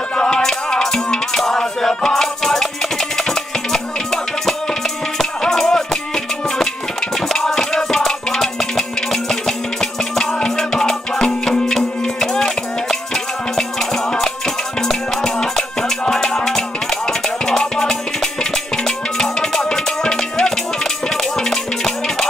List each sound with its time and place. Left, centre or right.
0.1 s music: centre